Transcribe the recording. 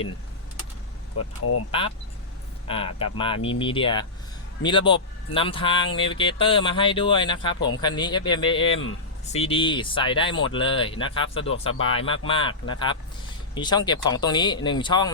กด Home ปั๊บ กลับมามี media มีระบบนำทาง Navigator มาให้ด้วยนะครับผมคันนี้ FM AM CD ใส่ได้หมดเลยนะครับ สะดวกสบายมากๆนะครับ มีช่องเก็บของตรงนี้ 1 ช่อง